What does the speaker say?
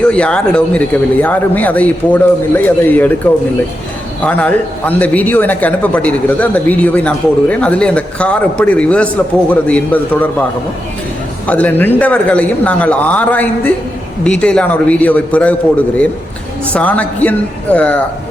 யாரிடமும் இருக்கவில்லை, யாருமே அதை போடவும் இல்லை, அதை எடுக்கவும் இல்லை. ஆனால் அந்த வீடியோ எனக்கு அனுப்பப்பட்டிருக்கிறது. அந்த வீடியோவை நான் போடுகிறேன். அதில் அந்த கார் எப்படி ரிவர்ஸில் போகிறது என்பது தொடர்பாகவும் அதில் நின்றவர்களையும் நாங்கள் ஆராய்ந்து டீட்டெயிலான ஒரு வீடியோவை பிறகு போடுகிறேன். சாணக்கியன்.